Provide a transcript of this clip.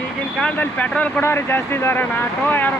ಈಗಿನ ಕಾಲದಲ್ಲಿ ಪೆಟ್ರೋಲ್ ಕೊಡೋರು ಜಾಸ್ತಿ ಇದಾರಣ್ಣ, ಟೋ ಯಾರು.